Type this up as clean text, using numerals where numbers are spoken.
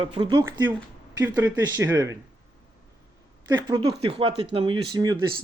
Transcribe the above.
Продуктів 1500 гривень. Тих продуктів хватить на мою сім'ю десь.